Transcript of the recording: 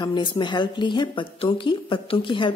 हमने इसमें हेल्प ली है पत्तों की। पत्तों की हेल्प।